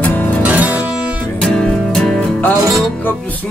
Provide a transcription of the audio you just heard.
I woke up this